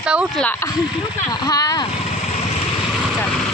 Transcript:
आता उठला. हा.